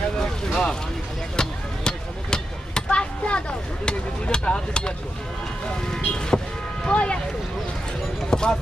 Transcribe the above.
পাঁচটা দাও। কই আছে?